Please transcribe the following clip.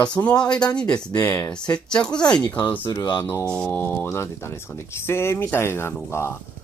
その間にですね、接着剤に関する、なんて言ったらいいですかね、規制みたいなのが、